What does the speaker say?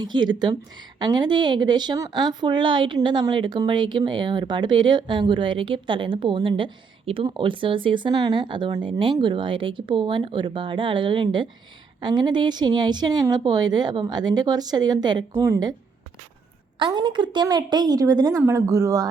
ഇരുത്തും. അങ്ങനെ ദേ ഏകദേശം ഫുള്ളായിട്ടുണ്ട്. നമ്മൾ എടുക്കുമ്പോഴേക്കും ഒരുപാട് പേര് ഗുരുവായൂരേക്ക് തലേന്ന് പോകുന്നുണ്ട്. ഇപ്പം ഉത്സവ സീസണാണ്, അതുകൊണ്ട് തന്നെ ഗുരുവായൂരേക്ക് പോകാൻ ഒരുപാട് ആളുകളുണ്ട്. അങ്ങനെ ദേ ശനിയാഴ്ചയാണ് ഞങ്ങൾ പോയത്. അപ്പം അതിന്റെ കുറച്ചധികം തിരക്കുമുണ്ട്. അങ്ങനെ കൃത്യം 8:20 നമ്മൾ.